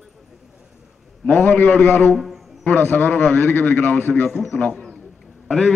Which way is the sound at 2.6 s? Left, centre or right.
Left.